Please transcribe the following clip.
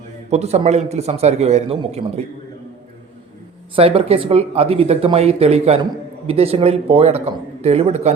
പൊതുസമ്മേളനത്തിൽ സംസാരിക്കുകയായിരുന്നു മുഖ്യമന്ത്രി. സൈബർ കേസുകൾ അതിവിദഗ്ധമായി തെളിയിക്കാനും വിദേശങ്ങളിൽ പോയടക്കം തെളിവെടുക്കാനും.